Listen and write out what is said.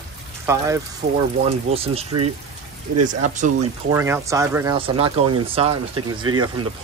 541 Wilson Street. It is absolutely pouring outside right now, so I'm not going inside. I'm just taking this video from the